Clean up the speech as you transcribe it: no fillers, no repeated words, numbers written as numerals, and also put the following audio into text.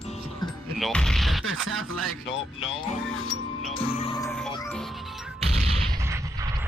No. It sounds like No, no, no.